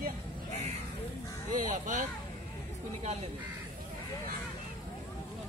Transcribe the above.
ये बस इसको निकालने दे।